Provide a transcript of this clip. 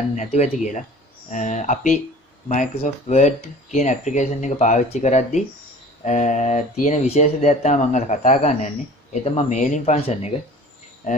නැතුව ඇති කියලා. අපි Microsoft Word කියන ඇප්ලිකේෂන් එක පාවිච්චි කරද්දී තියෙන විශේෂ දෙයක් තමයි මම අද කතා කරන්න යන්නේ. ඒ තමයි මේලින් ෆන්ක්ෂන් එක.